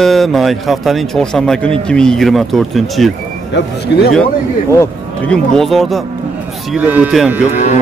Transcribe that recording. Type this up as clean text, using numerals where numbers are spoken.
May, haftaning chorshanba kuni, 2024-yil. Bugun bozorda sigirlar o'ta ham ko'p.